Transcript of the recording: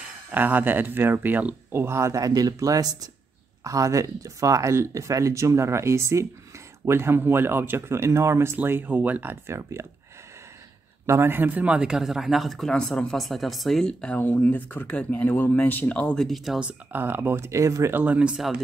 هذا adverbial، وهذا عندي ال blessed، هذا فاعل فعل الجملة الرئيسي، وال him هو ال object، و enormously هو ال adverbial. طبعا إحنا مثل ما ذكرت راح ناخذ كل عنصر مفصلة تفصيل ونذكر، يعني we'll mention all the details about every elements of the.